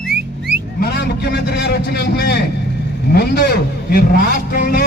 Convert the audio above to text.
మన ముఖ్యమంత్రి గారు వచ్చిన వెంటనే ముందు ఈ రాష్ట్రంలో.